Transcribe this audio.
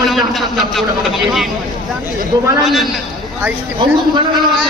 නිදහසක් දක්වනවා තියෙන්නේ. ඔබ බලන්න අවුරුදු ගණනාවක්.